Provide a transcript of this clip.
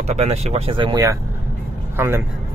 Notabene się właśnie zajmuje handlem.